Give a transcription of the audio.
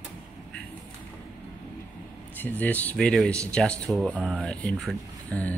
This video is just to